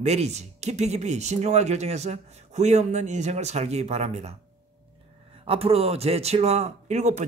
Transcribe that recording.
Marriage. 깊이 깊이 신중하게 결정해서 후회 없는 인생을 살기 바랍니다. 앞으로도 제7화 7번째.